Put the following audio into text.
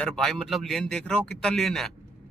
यार भाई मतलब लेन देख रहे हो कितना लेन है।